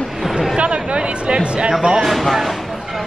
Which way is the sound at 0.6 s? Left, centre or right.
Right.